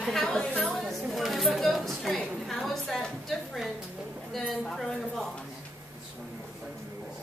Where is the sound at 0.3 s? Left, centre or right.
Centre.